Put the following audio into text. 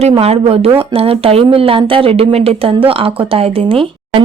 ಮಾಡ್ಬೋದು. ನಾನು ಟೈಮ್ ಇಲ್ಲ ಅಂತ ರೆಡಿಮೇಡ್ ತಂದು ಹಾಕೋತಾ ಇದ್ದೀನಿ.